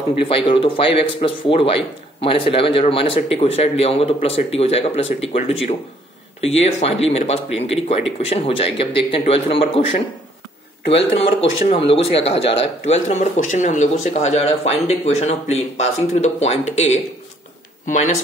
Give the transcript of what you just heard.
Simplify करो तो 5x plus 4y minus 11z और -80 को इस साइड ले आऊंगा तो प्लस 80 हो जाएगा, प्लस 80 equal to 0। तो ये फाइनली मेरे पास प्लेन की रिक्वायर्ड इक्वेशन हो जाएगी। अब देखते हैं 12th number question. 12th number question में हम लोगों से क्या कहा जा रहा है? 12th number question में हम लोगों से कहा जा रहा है find the equation of plane passing through the point A minus।